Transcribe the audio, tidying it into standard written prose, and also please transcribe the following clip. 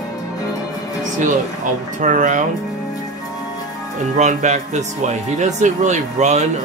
See, look, I'll turn around and run back this way. He doesn't really run.